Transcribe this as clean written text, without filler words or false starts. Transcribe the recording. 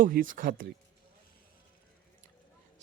हीच खात्री.